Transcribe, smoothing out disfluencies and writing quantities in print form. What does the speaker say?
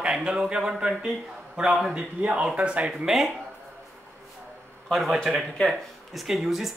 Angle हो गया 120 और आपने देख लिया आउटर साइड में कर्वेचर है, ठीक है। इसके यूजेस।